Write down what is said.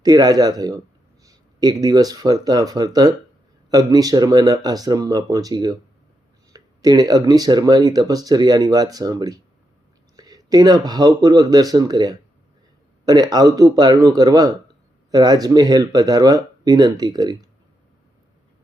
તે રાજા થયો. એક દિવસ ફરતા ફરતા અગ્નિશર્માના આશ્રમમાં પહોંચી ગયો. તેણે અગ્નિશર્માની તપશ્ચર્યાની વાત સાંભળી, તેના ભાવપૂર્વક દર્શન કર્યા અને આવતું પારણું કરવા રાજમહેલ પધારવા વિનંતી કરી.